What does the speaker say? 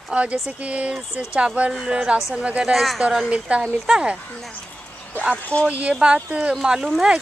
और जैसे कि चावल राशन वगैरह इस दौरान मिलता है? मिलता है? तो आपको ये बात मालूम है?